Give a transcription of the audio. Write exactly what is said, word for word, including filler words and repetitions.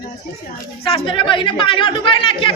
શાસ્ત્રીય બહીને પાણી ડુબાઈ નાખ્યા.